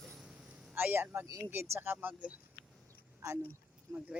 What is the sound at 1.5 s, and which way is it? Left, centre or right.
Speech, right.